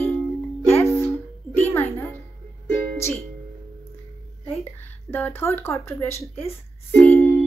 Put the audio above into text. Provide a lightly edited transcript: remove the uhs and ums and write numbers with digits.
F, D minor, G, right? The third chord progression is C,